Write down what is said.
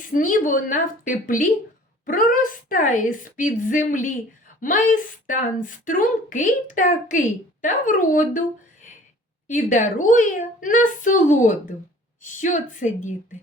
Сні вона в теплі проростає з-під землі, має стан стрункий такий та вроду і дарує насолоду. Що це, діти?